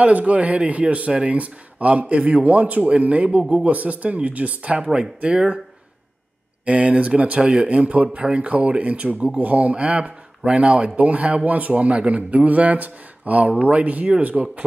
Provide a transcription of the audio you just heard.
Now let's go ahead and here settings. If you want to enable Google Assistant, you just tap right there and it's gonna tell you input pairing code into Google Home app. Right now I don't have one, so I'm not gonna do that. Right here, let's go.